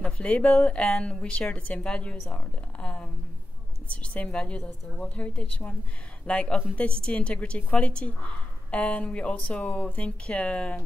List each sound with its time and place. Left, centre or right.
0.0 s speech: left